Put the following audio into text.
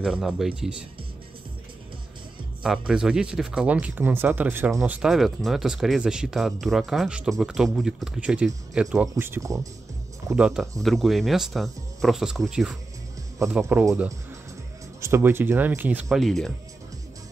Наверное, обойтись. А производители в колонке конденсаторы все равно ставят, но это скорее защита от дурака, чтобы кто будет подключать эту акустику куда-то в другое место, просто скрутив по два провода, чтобы эти динамики не спалили.